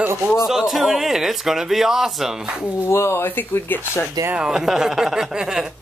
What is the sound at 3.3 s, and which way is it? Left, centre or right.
Speech, left.